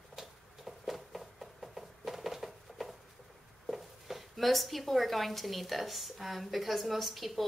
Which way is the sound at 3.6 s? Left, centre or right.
Centre.